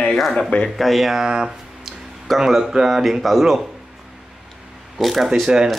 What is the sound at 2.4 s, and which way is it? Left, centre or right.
Speech, centre.